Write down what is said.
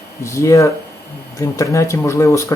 Є в інтернеті, можливо, скачати.